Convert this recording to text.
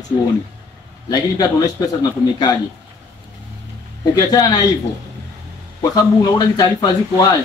Chuoni, lakini pia tunaonyesha pesa zinatumikaje. Ukiachana na hivyo, kwa sababu unaona hizi taarifa ziko wazi.